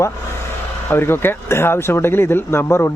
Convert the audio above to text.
അവർക്കൊക്കെ ആവശ്യമുണ്ടെങ്കിൽ ഇതിൽ നമ്പറുണ്ട്.